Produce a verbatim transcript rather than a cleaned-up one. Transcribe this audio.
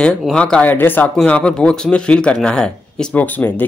वहाँ का एड्रेस आपको यहाँ पर बॉक्स में फिल करना है, इस बॉक्स में।